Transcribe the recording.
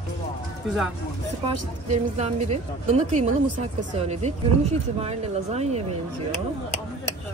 Güzel. Sipariş ettiklerimizden biri dana kıymalı musakka söyledik. Görünüş itibariyle lazanyaya benziyor.